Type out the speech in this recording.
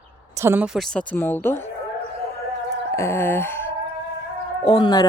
Tanıma fırsatım oldu. Onlara.